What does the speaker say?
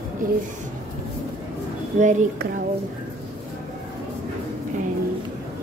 Is very crowd and.